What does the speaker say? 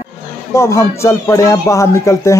तो अब हम चल पड़े हैं, बाहर निकलते हैं।